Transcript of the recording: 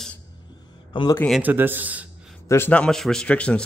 I'm looking into this. There's not much restrictions.